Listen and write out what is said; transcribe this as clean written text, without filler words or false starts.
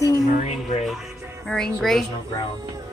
Marine grade. Marine grade. So there's no ground.